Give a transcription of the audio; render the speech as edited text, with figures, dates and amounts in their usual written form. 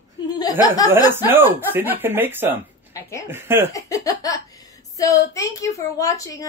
Let us know. Cindy can make some. I can. So thank you for watching.